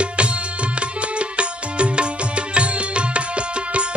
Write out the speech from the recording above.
(no speech)